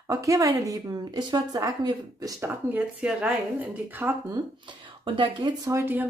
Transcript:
Okay, meine Lieben, ich würde sagen, wir starten jetzt hier rein in die Karten. Und da geht's heute hier